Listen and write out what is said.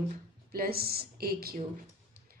Plus a cube.